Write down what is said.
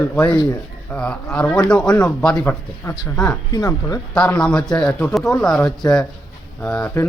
ওই আর অন্য অন্য বাদী পার্টিতে। আচ্ছা। হ্যাঁ। কি নাম তাদের? তার নাম হচ্ছে টোটল আর হচ্ছে।